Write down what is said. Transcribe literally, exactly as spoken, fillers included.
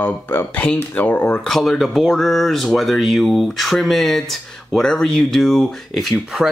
uh, paint or, or color the borders, whether you trim it, whatever you do, if you press